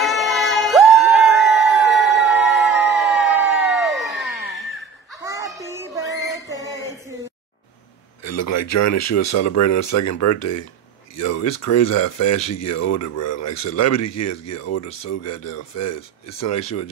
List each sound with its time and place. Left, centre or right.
0.0 s a sound: centre
5.2 s child singing: centre
8.2 s speech: left